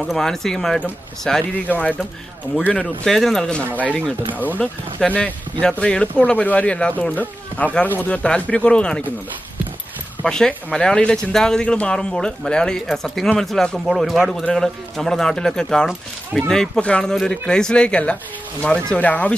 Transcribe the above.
നമുക്ക് മാനസികമായിട്ടും ശാരീരികമായിട്ടും മുഴുവൻ ഒരു ഉത്തേജനം നൽകുന്നതാണ് റൈഡിങ് കിട്ടുന്നത്. അതുകൊണ്ട് തന്നെ ഇതത്ര എളുപ്പമുള്ള പരിപാടി അല്ലാത്തതുകൊണ്ട് ആൾക്കാർക്ക് പൊതുവെ താല്പര്യക്കുറവ് കാണിക്കുന്നുണ്ട്. പക്ഷേ മലയാളിയുടെ ചിന്താഗതികൾ മാറുമ്പോൾ, മലയാളി സത്യങ്ങൾ മനസ്സിലാക്കുമ്പോൾ ഒരുപാട് കുതിരകൾ നമ്മുടെ നാട്ടിലൊക്കെ കാണും. പിന്നെ ഇപ്പോൾ കാണുന്ന പോലെ ഒരു ക്രേസിലേക്കല്ല, മറിച്ച് ഒരു ആവശ്യം.